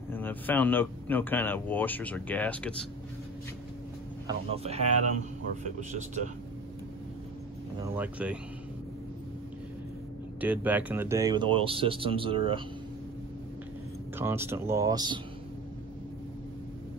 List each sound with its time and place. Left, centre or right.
0.1 s speech: centre
4.3 s a man's voice: right
7.8 s speech: centre
10.4 s speech: centre
14.1 s speech: centre